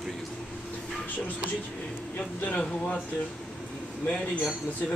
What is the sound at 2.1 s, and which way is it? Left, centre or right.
Speech, left.